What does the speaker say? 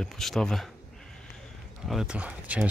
Pocztowe, ale to ciężko.